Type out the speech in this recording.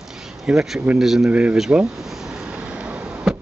Electric windows in the rear as well.